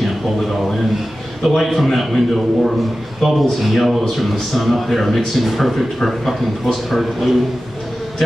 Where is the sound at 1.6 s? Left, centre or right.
Centre.